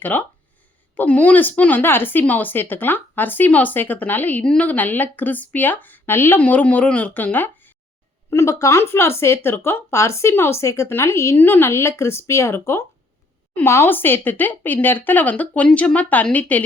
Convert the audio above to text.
இப்போ 3 ஸ்பூன் வந்து அரிசி மாவு சேர்த்துக்கலாம். அரிசி மாவு சேர்க்கறதுனால இன்னும் நல்லா கிறிஸ்பியாக நல்ல மொறு மொறுன்னு இருக்குங்க. நம்ம கார்ன்ஃப்ளவர் சேர்த்துருக்கோம். இப்போ அரிசி மாவு சேர்க்கறதுனால இன்னும் நல்ல கிறிஸ்பியாக இருக்கும். மாவு சேர்த்துட்டு இப்போ இந்த இடத்துல வந்து கொஞ்சமாக தண்ணி.